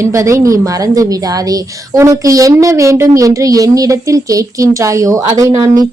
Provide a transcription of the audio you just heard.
என்பதை நீ மறந்து விடாதே. உனக்கு என்ன வேண்டும் என்று என்னிடத்தில் கேட்கின்றாயோ அதை நான்